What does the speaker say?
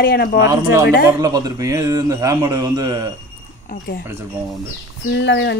மாதிரியான பார்டர்ஸை விட நார்மலாக அந்த பார்டரில் பார்த்துருப்பீங்க. இது இந்த ஹேமர்டு வந்து ஓகே அடிச்சிருப்போம் வந்து ஃபுல்லாகவே வந்து.